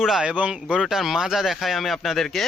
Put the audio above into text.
চূড়া এবং গরুটার মাজা দেখাই আমি আপনাদেরকে।